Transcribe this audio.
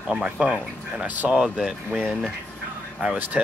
on my phone, and I saw that when I was